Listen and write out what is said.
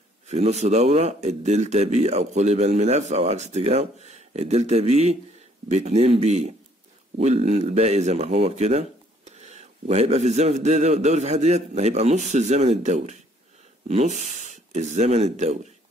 في نص دورة ال delta B أو قلب الملف أو عكس اتجاهه، ال delta B ب2 B، والباقي زي ما هو كده. وهيبقى في الزمن في الدوري في حد ديت هيبقى نص الزمن الدوري، نص الزمن الدوري.